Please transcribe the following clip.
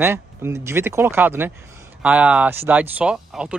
Né? Devia ter colocado, né? A cidade só autorizou.